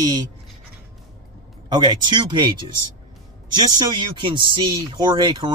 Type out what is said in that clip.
Okay, 2 pages. Just so you can see Jorge.